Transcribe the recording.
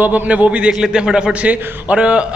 तो अब अपने वो भी देख लेते हैं फटाफट से। और।